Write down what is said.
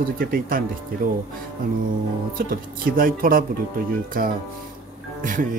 続けていたんですけど、ちょっと機材トラブルというか、